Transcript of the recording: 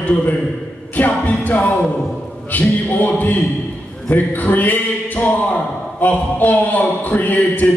To the capital G-O-D, the creator of all created.